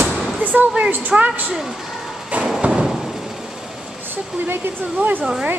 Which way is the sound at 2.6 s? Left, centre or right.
Centre.